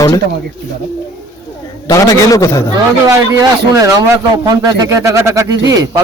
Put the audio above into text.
তাহলে টাকাটা গেল কোথায় তাহলে? আমাদের আইডিয়া শুনেন, আমরা তো ফোন পে থেকে টাকাটা কাটিয়ে দিই।